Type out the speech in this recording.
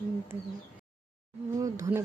ধনে।